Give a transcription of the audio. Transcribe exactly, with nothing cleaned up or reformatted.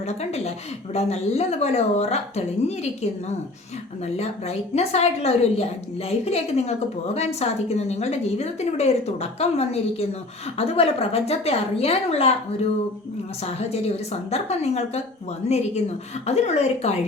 ഇവിടെ കണ്ടില്ലേ, ഇവിടെ നല്ലതുപോലെ ഓറ തെളിഞ്ഞിരിക്കുന്നു. നല്ല ബ്രൈറ്റ്നെസ് ആയിട്ടുള്ള ഒരു ലൈഫിലേക്ക് നിങ്ങൾക്ക് പോകാൻ സാധിക്കുന്നു. നിങ്ങളുടെ ജീവിതത്തിന് ഇവിടെ ഒരു തുടക്കം വന്നിരിക്കുന്നു. അതുപോലെ പ്രപഞ്ചത്തെ അറിയാനുള്ള ഒരു സാഹചര്യം, ഒരു സന്ദർഭം നിങ്ങൾക്ക് വന്നിരിക്കുന്നു. അതിനുള്ള ഒരു കഴിവ്.